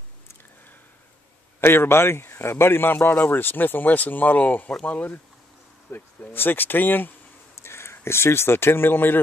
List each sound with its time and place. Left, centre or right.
1.6 s a man's voice: left
5.9 s a man's voice: left
7.6 s speech: left